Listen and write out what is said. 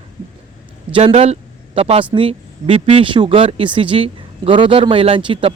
General तपासणी, BP, sugar, ECG, गरोदर महिलांची.